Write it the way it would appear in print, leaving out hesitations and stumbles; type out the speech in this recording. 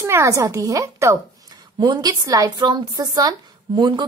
में आ जाती है तब moon gets light from the sun. Moon को।